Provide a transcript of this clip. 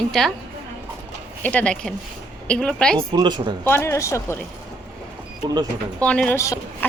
এটা দেখেন, এগুলো প্রাইস 1500 টাকা। 1500 করে। 1500 টাকা। 1500।